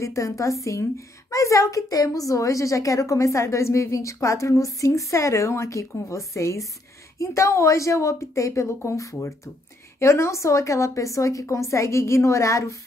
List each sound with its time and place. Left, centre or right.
0.0 s a woman's voice: left